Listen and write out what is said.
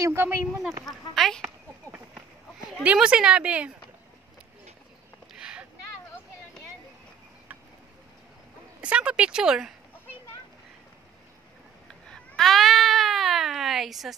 Yung kamay mo na. Ay! Di mo sinabi. Na, okay lang yan. Saan ko picture? Okay na. Ay! Sus.